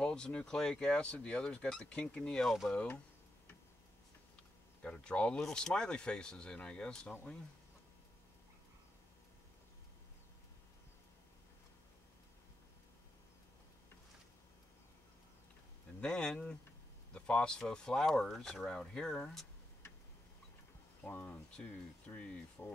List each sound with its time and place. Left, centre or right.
0.0 s speech: centre
4.8 s speech: centre
16.0 s speech: centre
21.0 s speech: left
21.3 s speech: centre